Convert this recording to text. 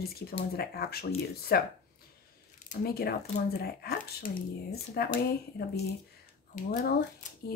Just keep the ones that I actually use. So let me get out the ones that I actually use, so that way it'll be a little easier.